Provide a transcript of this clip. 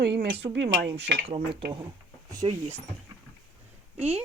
Ну і ми собі маємо ще, крім того, все їсти. І